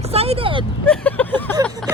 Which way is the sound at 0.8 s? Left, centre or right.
Centre.